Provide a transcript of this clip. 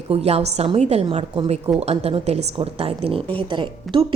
ಯಾವ ಸಮಯದಲ್ಲಿ ಮಾಡ್ಕೊಬೇಕು ಅಂತಲೂ ತಿಳಿಸ್ಕೊಡ್ತಾ ಇದ್ದೀನಿ. ಸ್ನೇಹಿತರೆ, ದುಡ್ಡು.